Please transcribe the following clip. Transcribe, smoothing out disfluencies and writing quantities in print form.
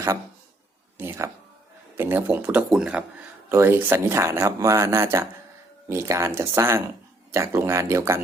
ครับ นี่ครับ เป็นเนื้อผงพุทธคุณนะครับ โดยสันนิษฐานนะครับว่าน่าจะ มีการจัดสร้างจากโรงงานเดียวกัน